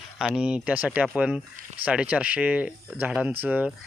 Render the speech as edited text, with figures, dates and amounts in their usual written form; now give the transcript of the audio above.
आणि त्यासाठी आपण 450 झाडांचं.